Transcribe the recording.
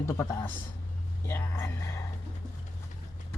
Ito pataas. Yan.